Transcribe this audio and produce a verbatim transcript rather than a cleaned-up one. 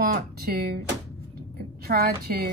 Want to try to